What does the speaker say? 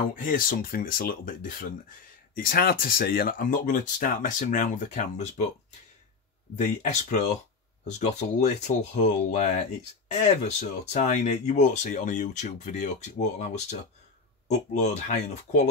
Now, here's something that's a little bit different. It's hard to see, and I'm not going to start messing around with the cameras, but the Espro has got a little hole there. It's ever so tiny. You won't see it on a YouTube video because it won't allow us to upload high enough quality.